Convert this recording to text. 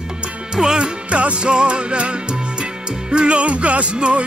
Quantas horas, longas noites.